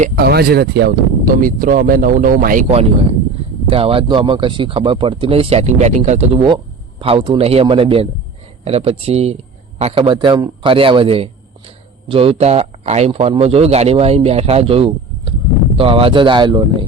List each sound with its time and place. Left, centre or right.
0.0 s a man's voice: right